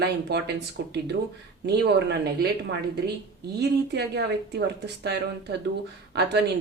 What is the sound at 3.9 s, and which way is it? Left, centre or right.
Speech, right.